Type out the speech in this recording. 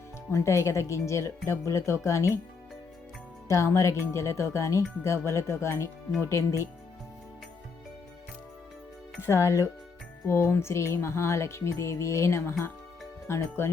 ఉంటాయి కదా గింజలు, డబ్బులతో కానీ తామర గింజలతో కానీ గవ్వలతో కానీ 108 సార్లు ఓం శ్రీ మహాలక్ష్మీదేవియే నమః అనుకొని.